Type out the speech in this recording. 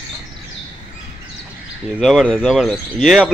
ये ज़बरदस्त ज़बरदस्त। ये।